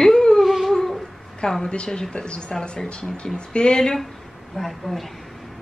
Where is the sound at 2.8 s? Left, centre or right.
Left.